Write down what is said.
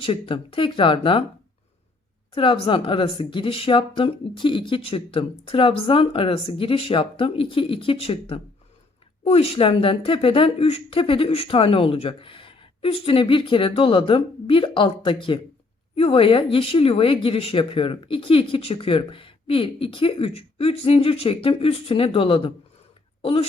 Çıktım. Tekrardan trabzan arası giriş yaptım. 2 2 çıktım. Trabzan arası giriş yaptım. 2 2 çıktım. Bu işlemden tepeden 3, tepede 3 tane olacak. Üstüne bir kere doladım. Bir alttaki yuvaya, yeşil yuvaya giriş yapıyorum. 2 2 çıkıyorum. 1 2 3. 3 zincir çektim. Üstüne doladım.